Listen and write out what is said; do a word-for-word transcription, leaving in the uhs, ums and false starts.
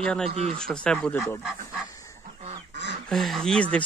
Я надіюсь, що все буде добре. Їздив.